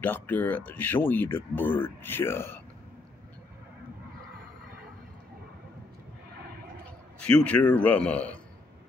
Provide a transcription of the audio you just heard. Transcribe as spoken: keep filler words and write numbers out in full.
Doctor Zoidberg. Futurama.